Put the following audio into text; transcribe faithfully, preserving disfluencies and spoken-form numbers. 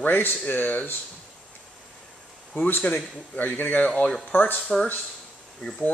Race is who's gonna, are you gonna get all your parts first, your board?